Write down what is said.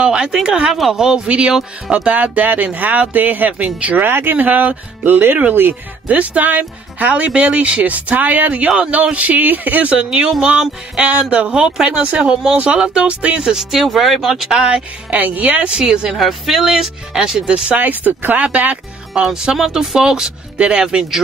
I think I have a whole video about that and how they have been dragging her literally. This time, Halle Bailey, she is tired. Y'all know she is a new mom and the whole pregnancy hormones, all of those things is still very much high. And yes, she is in her feelings and she decides to clap back on some of the folks that have been